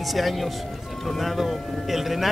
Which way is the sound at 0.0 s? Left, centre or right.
Centre.